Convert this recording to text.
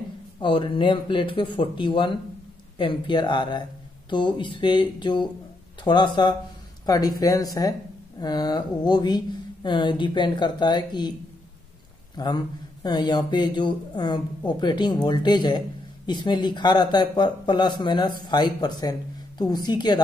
और name plate पे 41 ampere आ रहा है। तो इस पे जो थोड़ा सा का डिफरेंस है वो भी डिपेंड करता है कि हम यहाँ पे जो ऑपरेटिंग वोल्टेज है इसमें लिखा रहता है ±5%, तो उसी के।